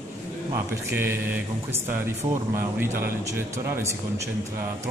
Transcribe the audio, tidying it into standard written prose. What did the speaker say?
Ma perché con questa riforma unita alla legge elettorale si concentra troppo.